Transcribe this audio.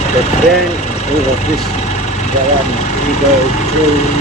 The Bank Office Jalan Eagle.